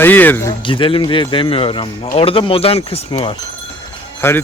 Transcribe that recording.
Hayır, gidelim diye demiyorum. Orada modern kısmı var.